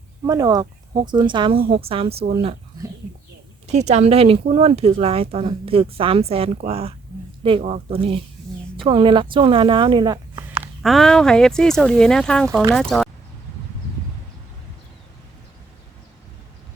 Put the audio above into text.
มันออก603 630น่ะ ที่จำได้นี่คู่นวลถือหลายตอนนั้นถือ300,000กว่า เลขออกตัวนี้ ช่วงนี้ละช่วงหน้าหนาวนี่ละ อ้าวให้ FC โชคดีแนวทางของหน้าจอ